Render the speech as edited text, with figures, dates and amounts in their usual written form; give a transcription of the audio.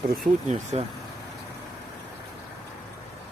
Присутній, все.